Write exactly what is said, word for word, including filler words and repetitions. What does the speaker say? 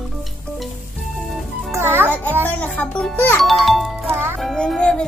รสแอปเปิ้ลนะคะเพื่อนๆเพื่อนๆไป